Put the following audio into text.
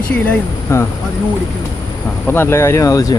ശീലമായി. അതിന് ഓടിക്കുന്നു. അപ്പം നല്ല കാര്യമാണ് അത്.